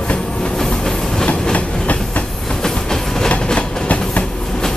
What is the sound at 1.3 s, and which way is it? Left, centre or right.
Train, left.